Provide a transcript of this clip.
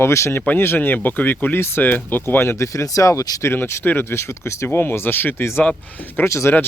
Повишені, поніжені, бокові куліси, блокування диференціалу, 4х4, дві швидкості ВОМу, зашитий зад. Коротше, заряджений.